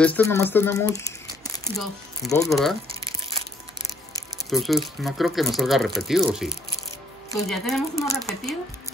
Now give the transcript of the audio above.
Este nomás tenemos dos. Dos, ¿verdad? Entonces no creo que nos salga repetido, ¿sí? Pues ya tenemos uno repetido.